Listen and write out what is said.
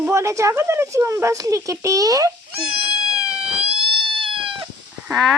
बोलायच्या अगोदरच येऊन बसली किती. हा.